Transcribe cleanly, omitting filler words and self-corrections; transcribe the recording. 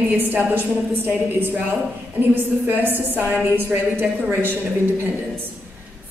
The establishment of the State of Israel, and he was the first to sign the Israeli Declaration of Independence.